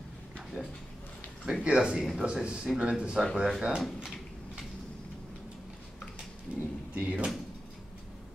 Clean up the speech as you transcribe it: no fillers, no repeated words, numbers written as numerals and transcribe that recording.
Bien. ¿Ven? Queda así. Entonces simplemente saco de acá y tiro.